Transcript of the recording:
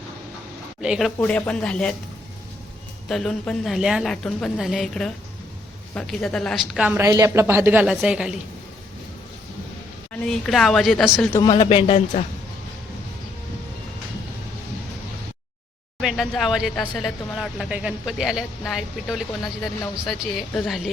आपल्या इकडं पुड्या पण झाल्यात, तलून पण झाल्या, लाटून पण झाल्या इकडं. बाकीचं आता लास्ट काम राहिले, आपला भात घालायचा आहे खाली. आणि इकडं आवाज येत असेल तुम्हाला बेंडांचा, बेंडांचा आवाज येत असेल तर तुम्हाला वाटलं काही गणपती आल्यात. नाही, पिटवली कोणाची तरी नवसाची आहे तर झाली.